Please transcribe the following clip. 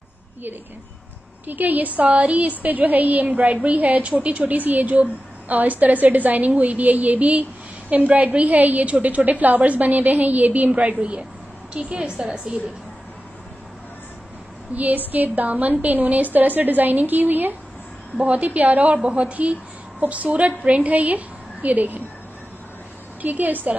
ये देखें, ठीक है, ये सारी इस पे जो है ये एम्ब्रॉयडरी है, छोटी छोटी सी ये जो इस तरह से डिज़ाइनिंग हुई हुई है ये भी एम्ब्रॉयडरी है, ये छोटे छोटे फ्लावर्स बने हुए हैं ये भी एम्ब्रॉयडरी है, ठीक है। इस तरह से ये देखें, ये इसके दामन पे इन्होंने इस तरह से डिज़ाइनिंग की हुई है, बहुत ही प्यारा और बहुत ही खूबसूरत प्रिंट है ये देखें, ठीक है, इस तरह।